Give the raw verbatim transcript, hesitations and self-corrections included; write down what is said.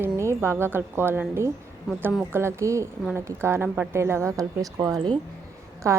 దీన్ని బాగా కలుపుకోవాలండి. మొత్తం ముక్కలకి మనకి కారం పట్టేలాగా కలిపేసుకోవాలి. కారం.